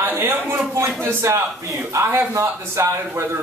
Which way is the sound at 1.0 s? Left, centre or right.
Right.